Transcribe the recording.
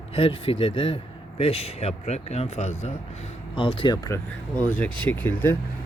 Her fidede 5 yaprak, en fazla 6 yaprak olacak şekilde.